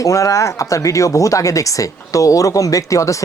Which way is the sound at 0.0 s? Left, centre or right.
Left.